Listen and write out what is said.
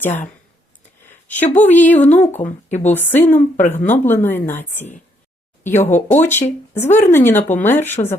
Що був її внуком і був сином пригнобленої нації. Його очі, звернені на помершу за